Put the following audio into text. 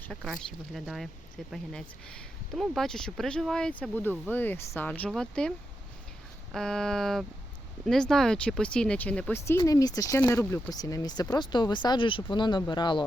Ще краще виглядає цей пагінець. Тому бачу, що приживається, буду висаджувати. Не знаю, чи постійне, чи не постійне місце. Ще не роблю постійне місце. Просто висаджую, щоб воно набирало.